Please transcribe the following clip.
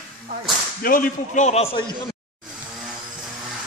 Det höll ju på att klara sig igen.